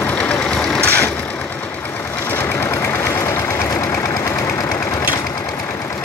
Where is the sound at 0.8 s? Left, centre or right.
Left.